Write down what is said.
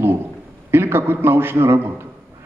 Или какую-то научную работу.